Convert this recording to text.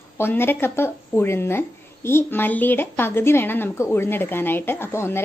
1.5 cup ഉഴുന്ന്. ഈ മല്ലിയുടെ പകുതി വേണം നമുക്ക് ഉഴുന്നെടുക്കാനായിട്ട്. അപ്പോൾ 1.5